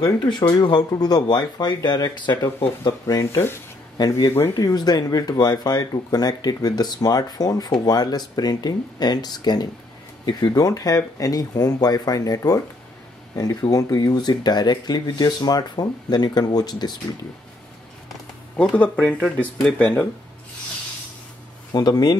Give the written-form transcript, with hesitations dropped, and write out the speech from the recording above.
Going to show you how to do the Wi-Fi direct setup of the printer, and we are going to use the inbuilt Wi-Fi to connect it with the smartphone for wireless printing and scanning. If you don't have any home Wi-Fi network and if you want to use it directly with your smartphone, then you can watch this video. Go to the printer display panel. On the main